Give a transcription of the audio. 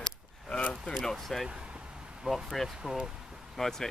Don't really know what to say. Mark 3 Escort, 19.